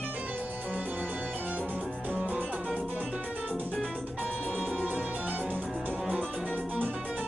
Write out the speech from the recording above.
(no speech)